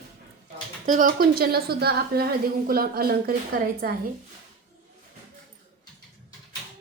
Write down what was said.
तर बघा, कुंचनला सुद्धा आपल्याला हळदी कुंकू लावून अलंकारित करायचं आहे.